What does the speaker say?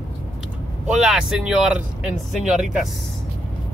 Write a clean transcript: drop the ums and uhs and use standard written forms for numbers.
Hola, senor and senoritas.